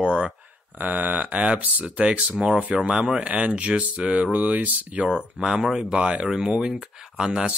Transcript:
Or apps takes more of your memory, and just release your memory by removing unnecessary.